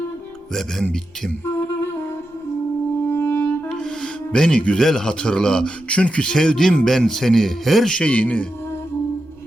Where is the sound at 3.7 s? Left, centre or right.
Centre.